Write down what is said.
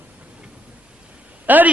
အဲ့ဒ